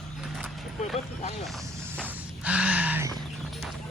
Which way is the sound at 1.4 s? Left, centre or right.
Centre.